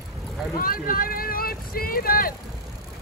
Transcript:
Alles gut. Bleiben und schieben!